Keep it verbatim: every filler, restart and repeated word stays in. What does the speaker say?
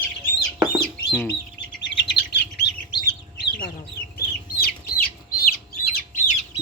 হুম। দাঁড়াও।